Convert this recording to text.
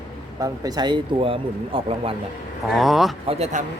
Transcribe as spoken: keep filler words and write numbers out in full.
มันไปใช้ตัวหมุนออกรางวัลอ่ะ อ๋อ เขาจะทำ